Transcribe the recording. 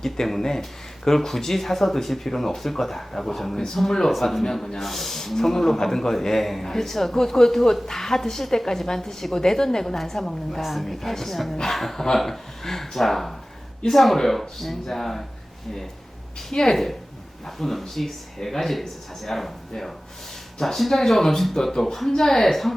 때문에 그걸 굳이 사서 드실 필요는 없을 거다라고 저는 선물로 받으면 그냥 선물로 받은 거 예. 그렇죠. 그거 다 드실 때까지만 드시고 내 돈 내고는 안 사 먹는다. 맞습니다. 그렇게 하시면은. 자, 이상으로요. 심장 피해야 될 나쁜 음식 세 가지에 대해서 자세히 알아봤는데요. 자, 심장에 좋은 음식도 또 환자의